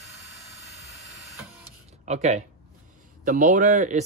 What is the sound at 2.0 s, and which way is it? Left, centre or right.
Speech, right.